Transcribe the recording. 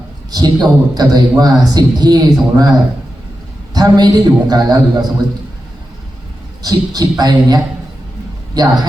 คิดกับตัวเองว่าสิ่งที่สมมติว่า ถ้าไม่ได้อยู่วงการแล้วหรือแบบสมมติ คิดคิดไปอย่างเงี้ย อยากให้